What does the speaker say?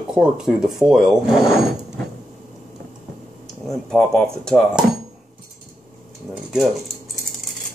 Cork through the foil and then pop off the top. And there we go.